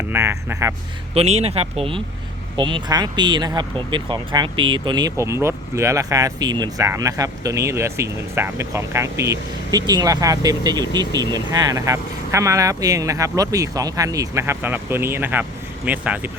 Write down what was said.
นานะครับ ตัวนี้นะครับผมค้างปีนะครับ ผมเป็นของค้างปีตัวนี้ผมลดเหลือราคา 43,000นะครับ ตัวนี้เหลือ 43,000เป็นของค้างปี ที่จริงราคาเต็มจะอยู่ที่ 45,000นะครับ ถ้ามารับเองนะครับลดไปอีก 2,000 อีกนะครับสำหรับตัวนี้นะครับเมตร